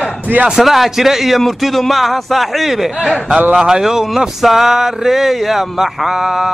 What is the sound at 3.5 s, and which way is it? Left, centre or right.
Speech, centre.